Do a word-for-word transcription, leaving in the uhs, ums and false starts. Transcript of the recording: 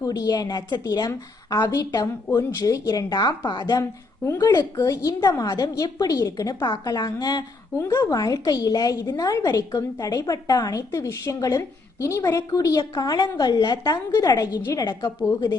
கூடிய நட்சத்திரம் அவிட்டம் ஒன்று இரண்டாம் பாதம். உங்களுக்கு இந்த மாதம் எப்படி இருக்குன்னு பார்க்கலாங்க. உங்க வாழ்க்கையில இது நாள் வரைக்கும் தடைப்பட்ட அனைத்து விஷயங்களும் இனி வரக்கூடிய காலங்கள்ல தங்கு தடையின்றி நடக்க போகுது.